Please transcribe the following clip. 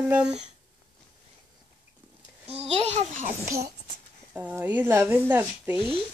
You have a pet. Oh, you loving the baby?